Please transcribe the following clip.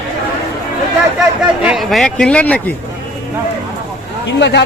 ভাইয়া কিনলেন নাকি? কিংবা।